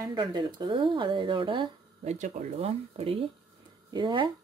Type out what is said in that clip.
ஒன்று இருக்குது, அதை இதோட வச்சுக்கொள்ளுவோம். இப்படி இதை.